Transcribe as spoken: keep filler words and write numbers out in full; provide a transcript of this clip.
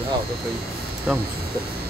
号都可以。这样子。